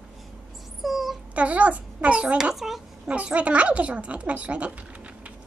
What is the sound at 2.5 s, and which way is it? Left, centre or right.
Speech, centre.